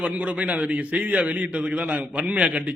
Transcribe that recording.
வன்கொடுமை அதை நீங்க செய்தியா வெளியிட்டதுக்கு தான் நாங்கள் வன்மையா கண்டி.